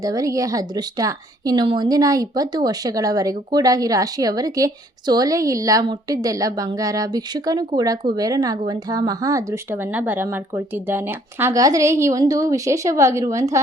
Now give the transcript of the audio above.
ಅವರಿಗೆ ಅದೃಷ್ಟ. ಇನ್ನು ಮುಂದಿನ 20 ವರ್ಷಗಳವರೆಗೂ ಕೂಡ ಈ ರಾಶಿಯವರಿಗೆ ಸೋಲೇ ಇಲ್ಲ, ಮುಟ್ಟಿದ್ದೆಲ್ಲ ಬಂಗಾರ, ಭಿಕ್ಷುಕನು ಕೂಡ ಕುಬೇರನಾಗುವಂತಹ ಮಹಾ ಅದೃಷ್ಟವನ್ನ ಬರಮಾಡ್ಕೊಳ್ತಿದ್ದಾನೆ. ಹಾಗಾದರೆ ಈ ಒಂದು ವಿಶೇಷವಾಗಿರುವಂತಹ.